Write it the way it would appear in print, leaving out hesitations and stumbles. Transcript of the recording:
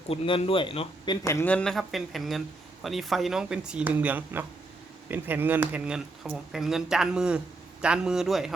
กุดเงินด้วยเนาะเป็นแผ่นเงินนะครับ เป็นแผ่นเงินพอดีไฟน้องเป็นสีเหลืองๆเนาะ เป็นแผ่นเงินแผ่นเงินครับผมแผ่นเงินจานมือจานมือด้วยครับ